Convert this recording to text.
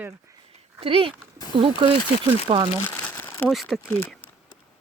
Три луковиці тюльпану. Ось такий.